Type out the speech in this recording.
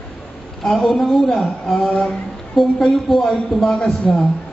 Unang-una, kung kayo po ay tumakas na,